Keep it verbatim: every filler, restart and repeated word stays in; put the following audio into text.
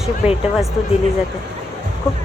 भेटवस्तू दिली जाते. खूप.